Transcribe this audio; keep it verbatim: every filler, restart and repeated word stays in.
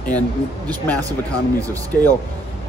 And just massive economies of scale.